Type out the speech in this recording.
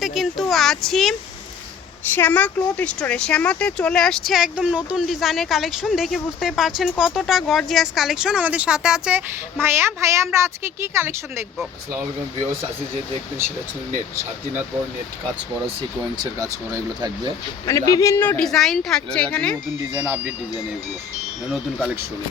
কিন্তু আছি শ্যামা ক্লথ স্টোরে। শ্যামাতে চলে আসছে একদম নতুন ডিজাইনের কালেকশন, দেখে বুঝতেই পারছেন কতটা গর্জিয়াস কালেকশন। আমাদের সাথে আছে ভাইয়া। ভাইয়া, আমরা আজকে কি কালেকশন দেখব? আসসালামু আলাইকুম ভিউয়ার্স, আজকে যে দেখবেন সেটা হচ্ছে নেট, 3.5 হাত বড় নেট কাজ করা, সিকোয়েন্সের কাজ করা, এগুলো থাকবে। মানে বিভিন্ন ডিজাইন থাকছে এখানে। নতুন design, update design, এগুলো নতুন কালেকশন।